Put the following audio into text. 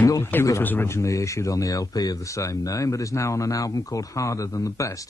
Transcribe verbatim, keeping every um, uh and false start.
Which was originally issued on the L P of the same name, but is now on an album called Harder Than the Best.